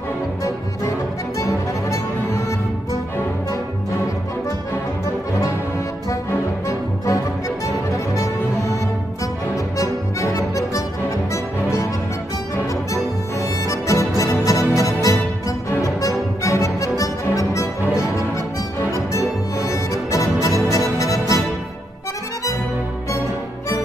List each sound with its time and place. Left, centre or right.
1.4 s music: left
9.8 s music: left
13.7 s music: left
19.7 s music: left